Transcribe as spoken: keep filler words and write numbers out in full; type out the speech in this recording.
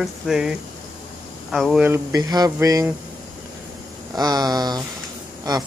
Birthday, I will be having uh, a